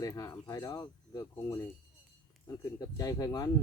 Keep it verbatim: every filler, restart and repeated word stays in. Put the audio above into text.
ได้ห้ามไผดอกเรื่องของมันนี่ มันขึ้นกับใจไผมัน.